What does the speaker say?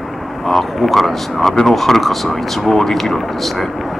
ここからですね、アベノハルカスが一望できるわけですね。